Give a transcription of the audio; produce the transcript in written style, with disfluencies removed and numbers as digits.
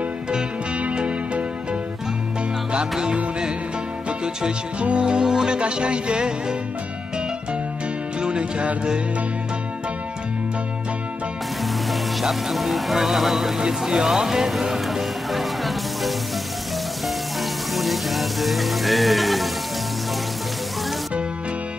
غم میونه دو تا چشمون قشنگه لونه کرده، شب تو موهای سیاهه خونه کرده.